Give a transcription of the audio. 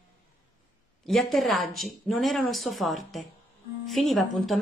Gli atterraggi non erano il suo forte. Finiva.